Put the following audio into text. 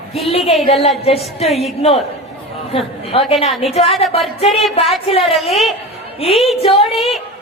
ಗಿಲ್ಲಿಗೆ ಇದೆಲ್ಲ just ignore, ಓಕೆನಾ? ನಿಜವಾದ ಭರ್ಜರಿ ಬ್ಯಾಚುಲರ್ ಅಲ್ಲಿ ಈ ಜೋಡಿ.